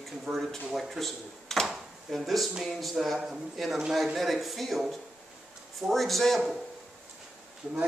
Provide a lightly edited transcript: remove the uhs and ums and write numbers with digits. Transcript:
Converted to electricity. And this means that in a magnetic field, for example, the